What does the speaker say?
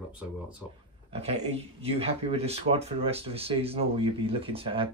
Up so well at top. Okay, are you happy with the squad for the rest of the season, or will you be looking to add